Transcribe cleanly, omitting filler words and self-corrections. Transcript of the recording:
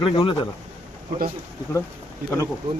इकडे घेऊन ये त्याला. कुठं? तिकडं का नको?